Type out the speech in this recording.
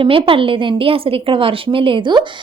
వర్షమే పడలేదండి, అసలు ఇక్కడ వర్షమే లేదు.